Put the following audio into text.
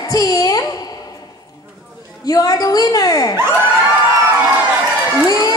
Team, you are the winner.